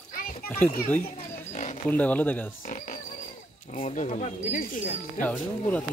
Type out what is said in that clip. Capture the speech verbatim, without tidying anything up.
দুটোই কোনটা ভালো দেখাচ্ছে? পুরাতন।